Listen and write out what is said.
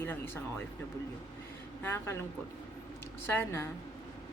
Bilang isang OFW. Nakakalungkot. Sana.